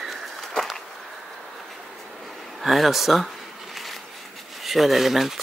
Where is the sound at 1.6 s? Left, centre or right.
Centre.